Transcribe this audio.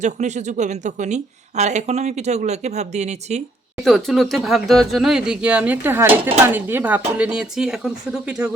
যখনই সুযোগ পাবেন তখনই। আর এখন আমি পিঠাগুলোকে ভাপ দিয়ে নিচ্ছি। তো চুলোতে ভাপ দেওয়ার জন্য এদিকে আমি একটা হাঁড়িতে পানি দিয়ে ভাপ তুলে নিয়েছি। এখন শুধু পিঠাগুলো।